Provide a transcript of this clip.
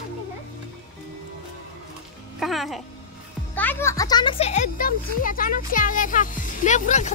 कहाँ है? गाइस वो अचानक से एकदम से अचानक से आ गया था, मैं पूरा।